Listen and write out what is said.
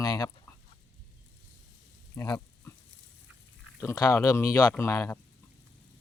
ไงครับ นี่ครับ ต้นข้าวเริ่มมียอดขึ้นมาแล้วครับ